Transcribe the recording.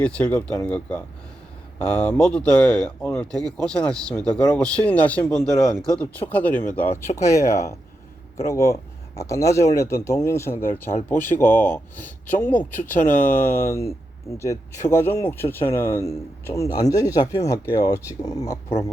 즐겁다는 것과, 모두들 오늘 되게 고생하셨습니다. 그리고 수익 나신 분들은 거듭 축하드립니다. 축하해야. 그리고 아까 낮에 올렸던 동영상들 잘 보시고, 종목 추천은 이제 추가 종목 추천은 좀 안전히 잡히면 할게요. 지금은 막 불안.